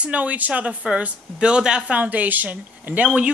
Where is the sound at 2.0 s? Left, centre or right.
Right.